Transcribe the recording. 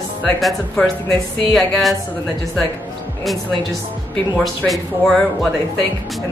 Like that's the first thing they see, I guess. So then they just like instantly just be more straightforward what they think.